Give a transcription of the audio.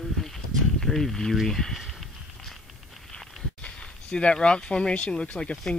Very viewy. See that rock formation? Looks like a finger.